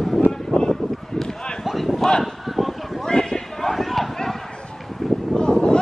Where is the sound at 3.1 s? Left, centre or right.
Left.